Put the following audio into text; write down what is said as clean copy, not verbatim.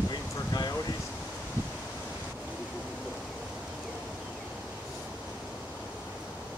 Waiting for coyotes.